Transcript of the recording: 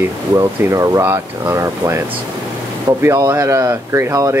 wilting or rot on our plants. Hope you all had a great holiday.